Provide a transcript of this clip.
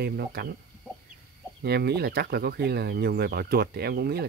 Đêm nó cắn. Nhưng em nghĩ là chắc là có khi là nhiều người bảo chuột thì em cũng nghĩ là.